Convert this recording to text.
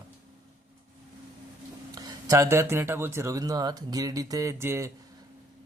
4 দাগের 3টা বলছে রবীন্দ্রনাথ গিরিডিতে যে